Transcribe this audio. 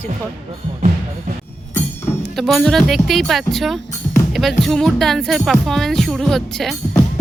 তো বন্ধুরা দেখতেই পাচ্ছ, এবার ঝুমুর ডান্সের পারফরমেন্স শুরু হচ্ছে।